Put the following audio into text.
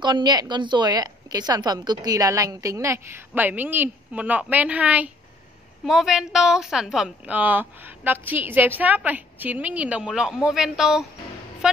Con nhện, con ruồi ấy, cái sản phẩm cực kỳ là lành tính này, 70.000 một lọ Ben 2. Movento, sản phẩm đặc trị dẹp sáp này, 90.000 đồng một lọ Movento.